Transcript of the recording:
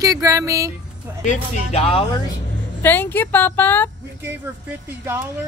You, Grammy. $50? Thank you, Papa. We gave her $50.